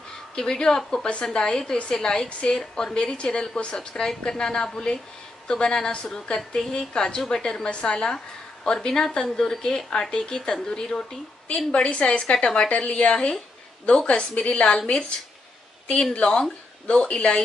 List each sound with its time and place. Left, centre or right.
0.4 s a woman's voice: centre
16.2 s a woman's voice: left